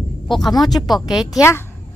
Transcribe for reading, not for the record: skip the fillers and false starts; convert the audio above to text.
Cô không có chỉ bỏ cái thia.